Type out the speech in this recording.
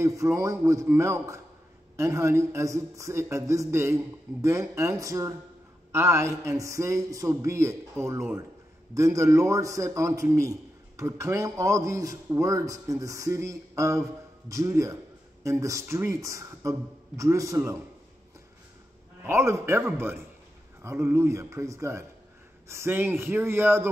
Flowing with milk and honey, as it at this day. Then answer I and say, so be it, O Lord. Then the Lord said unto me, proclaim all these words in the city of Judah, in the streets of Jerusalem. All of everybody. Hallelujah. Praise God. Saying, hear ye the